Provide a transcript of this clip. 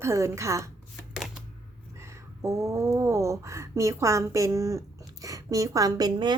เพลินค่ะ โอ้ มีความเป็นแม่